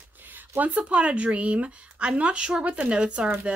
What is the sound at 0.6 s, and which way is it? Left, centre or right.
A woman's voice, right.